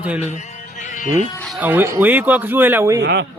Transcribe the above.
થયેલું હતું? હમ. આ ઓય કોક શું એલા ઓય? હા.